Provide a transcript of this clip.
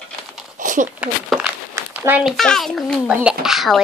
Mommy, just how.